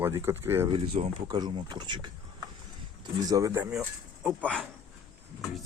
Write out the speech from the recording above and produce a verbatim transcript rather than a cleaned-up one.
Владик відкриє, я вилізу, вам покажу моторчик. Тоді заведемо його. Опа! Дивіться.